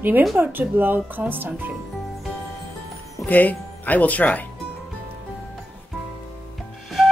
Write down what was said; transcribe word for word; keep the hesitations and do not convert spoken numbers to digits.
Remember to blow constantly. Okay, I will try.